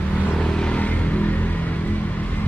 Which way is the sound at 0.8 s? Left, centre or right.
Left.